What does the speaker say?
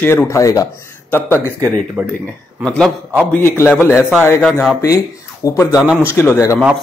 Share उठाएगा तब तक इसके रेट बढ़ेंगे। मतलब अब एक लेवल ऐसा आएगा जहां पे ऊपर जाना मुश्किल हो जाएगा। मैं आप